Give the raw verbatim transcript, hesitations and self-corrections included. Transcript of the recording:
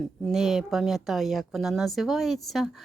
Не пам'ятаю, як вона називається.